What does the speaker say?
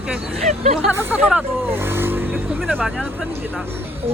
이렇게 뭐 하나 사더라도 이렇게 고민을 많이 하는 편입니다.